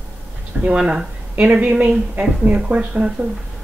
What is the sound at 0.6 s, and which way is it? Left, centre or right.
Speech, right.